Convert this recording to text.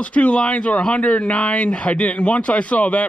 Those two lines were 109. I didn't, once I saw that